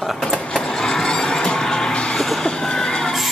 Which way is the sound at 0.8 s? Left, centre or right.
Centre.